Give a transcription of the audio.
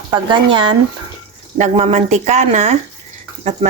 Pag ganyan, nagmamantika na at